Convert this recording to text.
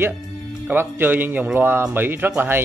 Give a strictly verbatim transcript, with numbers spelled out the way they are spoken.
Các bác chơi những dòng loa Mỹ rất là hay.